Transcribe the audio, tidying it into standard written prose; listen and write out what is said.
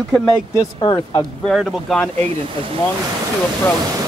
You can make this earth a veritable Gan Eden as long as you two approach.